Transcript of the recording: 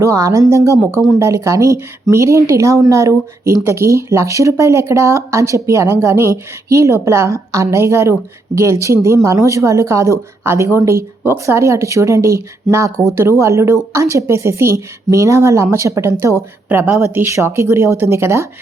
ఆనందంగా ముఖం ఉండాలి కానీ మీరేంటి ఇలా ఉన్నారు, ఇంతకీ ₹1,00,000 ఎక్కడా అని చెప్పి అనగానే ఈ లోపల అన్నయ్య గారు గెలిచింది మనోజ్ వాళ్ళు కాదు, అదిగోండి ఒకసారి అటు చూడండి, నా కూతురు అల్లుడు అని చెప్పేసేసి మీనా వాళ్ళ అమ్మ చెప్పడంతో ప్రభావతి షాక్కి గురి అవుతుంది కదా.